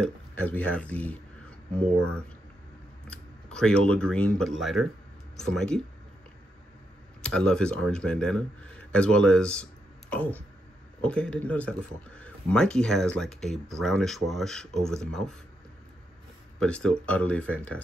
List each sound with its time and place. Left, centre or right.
0.0 s speech: centre
3.1 s speech: centre
7.2 s speech: centre
16.6 s speech: centre